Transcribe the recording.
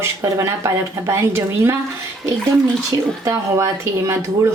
Wash કરવાના. પાલકના પાન જમીનમાં એકદમ નીચે ઉગતા હોવાથી એમાં ધૂળ.